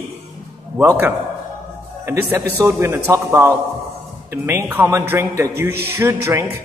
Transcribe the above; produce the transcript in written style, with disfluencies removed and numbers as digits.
Welcome. In this episode, we're going to talk about the main common drink that you should drink.